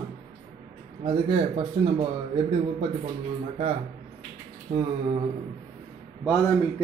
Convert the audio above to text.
அதுக்கு ஃபஸ்ட்டு நம்ம எப்படி உற்பத்தி பண்ணணுன்னாக்கா, பாதாம் மில்க்கு.